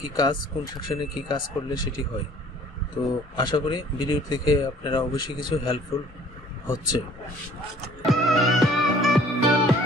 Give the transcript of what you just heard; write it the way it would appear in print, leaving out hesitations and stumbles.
কি কাজ, কোন সেকশনে কি কাজ করলে সেটি হয়। তো আশা করি ভিডিও থেকে আপনারা অবশ্যই কিছু হেল্পফুল হচ্ছে।